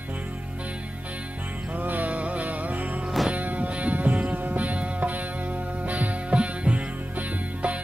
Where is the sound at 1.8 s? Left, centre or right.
Right.